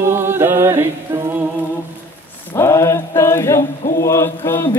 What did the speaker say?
Darītu svētajam kokam.